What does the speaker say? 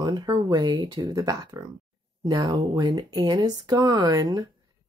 On her way to the bathroom. Now, when Anne is gone,